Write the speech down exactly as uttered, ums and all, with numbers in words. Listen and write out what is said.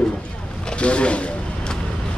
九两。